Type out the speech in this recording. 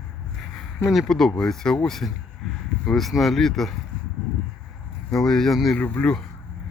Мені подобається осінь, весна, літо, але я не люблю.